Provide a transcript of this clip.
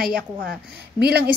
Ako ha. Bilang